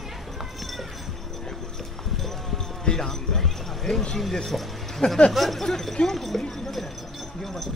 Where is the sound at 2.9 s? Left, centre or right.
Centre.